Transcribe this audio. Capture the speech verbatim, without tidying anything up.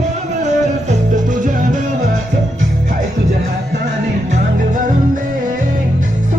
फक्त तुझ्या नावाचं हाय, तुझ्या हाताने मांग भरून दे.